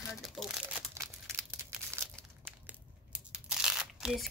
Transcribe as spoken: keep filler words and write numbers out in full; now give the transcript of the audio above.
Hard to open. This.